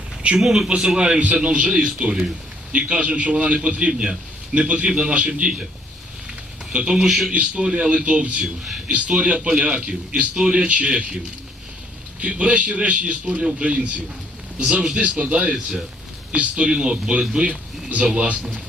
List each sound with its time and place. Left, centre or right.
0.3 s a man's voice: centre
0.9 s a man's voice: centre
6.7 s a man's voice: centre
7.0 s a man's voice: centre
7.3 s a man's voice: right
12.2 s a man's voice: right